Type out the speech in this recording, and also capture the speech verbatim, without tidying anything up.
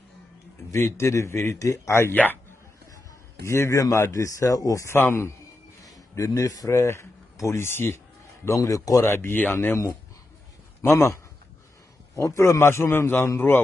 Vérité de vérité, aïe. Je viens m'adresser aux femmes de nos frères policiers, donc le corps habillé en un mot. Maman, on peut le marcher aux mêmes endroits.